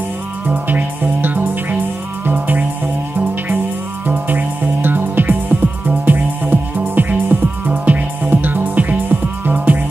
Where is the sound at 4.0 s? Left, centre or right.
Right.